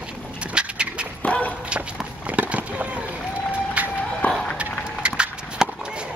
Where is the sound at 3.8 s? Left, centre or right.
Right.